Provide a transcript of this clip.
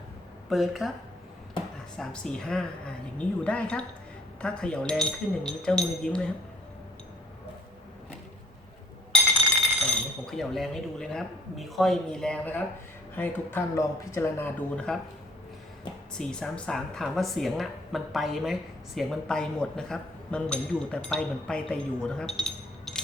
เปิดครับ3 4 5อย่างนี้อยู่ได้ครับ ถ้าเขย่าแรงขึ้นอย่างนี้เจ้ามือยิ้มเลยครับ นี่ผมเขย่าแรงให้ดูเลยนะครับ มีค่อยมีแรงนะครับ ให้ทุกท่านลองพิจารณาดูนะครับ 4 3 3 ถามว่าเสียงอ่ะมันไปไหม เสียงมันไปหมดนะครับ มันเหมือนอยู่แต่ไปเหมือนไปแต่อยู่นะครับ